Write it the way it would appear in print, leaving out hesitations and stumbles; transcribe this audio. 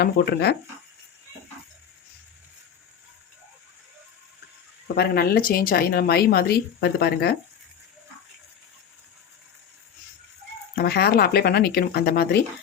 போட்டுருங்க. இப்போ பாருங்கள், நல்லா சேஞ்ச் ஆகி நல்லா மை மாதிரி வருது பாருங்கள். நம்ம ஹேரில் அப்ளை பண்ணால் நிற்கணும் அந்த மாதிரி.